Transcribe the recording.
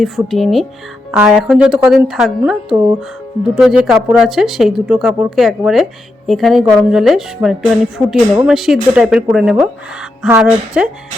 ফুটিয়ে নিই। আর এখন যেহেতু কদিন থাকবো না, তো দুটো যে কাপড় আছে সেই দুটো কাপড়কে একবারে এখানে গরম জলে মানে একটুখানি ফুটিয়ে নেবো, মানে সিদ্ধ টাইপের করে নেব। আর হচ্ছে